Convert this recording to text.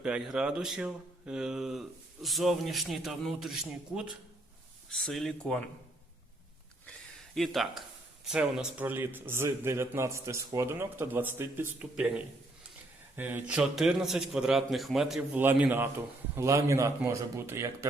5 градусів. Зовнішній та внутрішній кут силікон. І так, це у нас проліт з 19 сходинок та 25 ступеней. 14 квадратних метрів ламінату. Ламінат може бути як